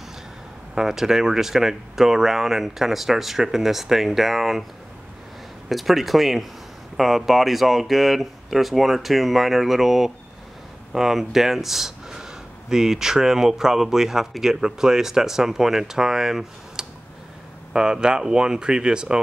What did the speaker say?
Today we're just gonna go around and kind of start stripping this thing down. It's pretty clean. Body's all good. There's one or two minor little dents. The trim will probably have to get replaced at some point in time. That one previous owner.